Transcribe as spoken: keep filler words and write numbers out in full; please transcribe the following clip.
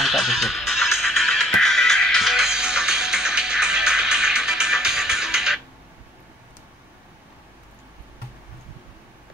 Tak cukup.